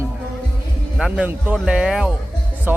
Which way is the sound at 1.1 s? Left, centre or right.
Right.